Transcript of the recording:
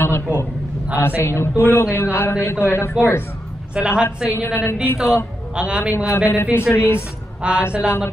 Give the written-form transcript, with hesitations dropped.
Salamat po sa inyong tulong ngayong araw na ito. And of course, sa lahat sa inyo na nandito, ang aming mga beneficiaries, salamat.